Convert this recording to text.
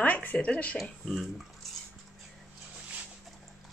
Likes it, doesn't she? Mm.